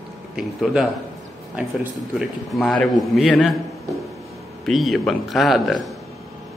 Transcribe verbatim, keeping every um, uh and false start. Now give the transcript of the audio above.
Tem toda a infraestrutura aqui para uma área gourmet, né? Pia, bancada.